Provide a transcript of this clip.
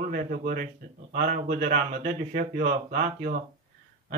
Berse göreş, gara güzeranymyzda düşek ýok, zat ýok.